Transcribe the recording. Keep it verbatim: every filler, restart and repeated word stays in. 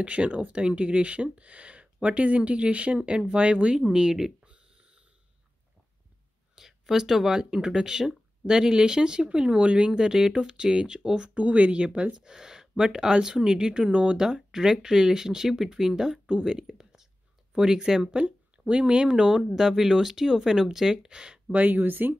Of the integration. What is integration and why we need it? First of all, introduction. The relationship involving the rate of change of two variables, but also needed to know the direct relationship between the two variables. For example, we may know the velocity of an object by using